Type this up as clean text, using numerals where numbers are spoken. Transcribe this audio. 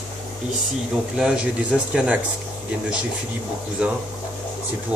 Ici, donc là, j'ai des Astyanax qui viennent de chez Philippe Beaucousin. C'est pour